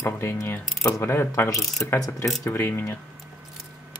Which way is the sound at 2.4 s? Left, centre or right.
Left.